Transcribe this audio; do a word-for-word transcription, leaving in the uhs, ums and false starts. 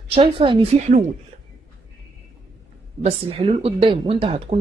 شايفة ان في حلول، بس الحلول قدام وانت هتكون.